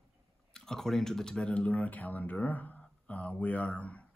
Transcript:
According to the Tibetan lunar calendar, we are